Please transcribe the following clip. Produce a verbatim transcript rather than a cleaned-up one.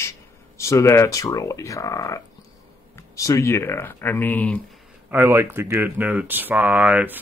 So that's really hot. So yeah, I mean, I like the Goodnotes five.